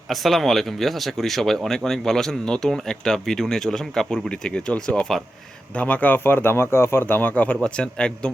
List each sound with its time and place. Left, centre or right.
0.1 s speech: centre